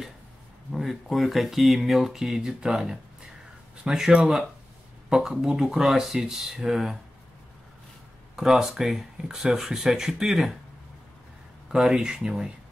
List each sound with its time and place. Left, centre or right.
0.7 s speech: centre
5.3 s speech: centre
8.4 s speech: centre
11.7 s speech: centre